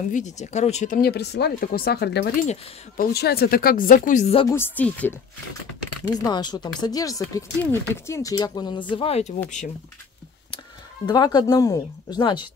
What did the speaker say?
Видите? Короче, это мне присылали такой сахар для варенья. Получается, это как загуститель. Не знаю, что там содержится, пектин, не пектин, чи як воно називають, в общем. 2 к 1. Значит,